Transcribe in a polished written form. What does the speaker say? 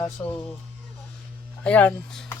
So, ayan.